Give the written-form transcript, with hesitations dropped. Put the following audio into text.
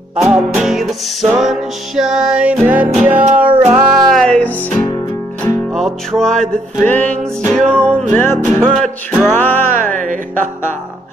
I'll be the sunshine in your eyes. I'll try the things you'll never try.